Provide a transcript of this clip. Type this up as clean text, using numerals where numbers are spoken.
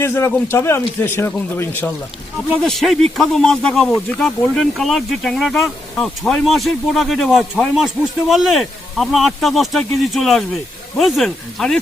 যেরকম চাবে আমি সেরকম দেবো ইনশাল্লাহ। আপনাদের সেই বিখ্যাত মাছ দেখাবো, যেটা গোল্ডেন কালার, যে ট্যাংরাটা 6 মাসের পোটা কেটে ভাই, 6 মাস পুষতে পারলে আপনার 8টা 10টা কেজি চলে আসবে, বুঝেছেন? আর